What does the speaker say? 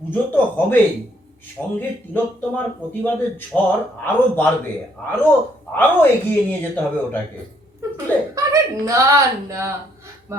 পুজো তো হবেই, সঙ্গে তিলোত্তমার প্রতিবাদের ঝড় আরো বাড়বে, আরো আরো এগিয়ে নিয়ে যেতে হবে ওটাকে, বুঝলে? আরে না না।